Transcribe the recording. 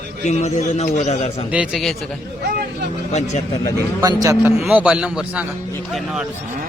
किंमत याचं 90,000 सांग. द्यायचं घ्यायचं काय? 75ला द्यायचं. 75. मोबाईल नंबर सांगा. 9168.